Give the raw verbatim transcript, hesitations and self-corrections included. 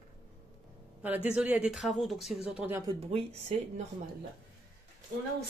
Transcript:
Voilà, désolé, il y a des travaux, donc si vous entendez un peu de bruit, c'est normal. On a aussi